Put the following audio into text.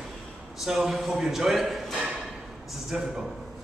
So, hope you enjoy it. This is difficult.